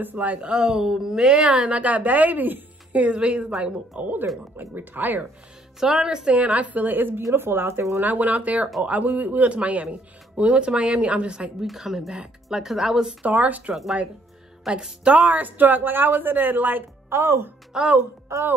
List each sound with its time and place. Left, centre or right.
0.0 s speech: right
0.5 s a woman's voice: centre
4.0 s speech: right
5.8 s speech: centre
6.3 s speech: right
8.0 s a woman's voice: right
11.6 s speech: centre
13.2 s speech: right
14.7 s speech: centre
15.1 s speech: right
17.1 s speech: right
17.7 s speech: centre
18.3 s a woman's voice: right